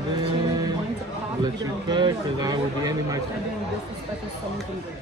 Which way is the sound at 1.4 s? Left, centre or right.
Centre.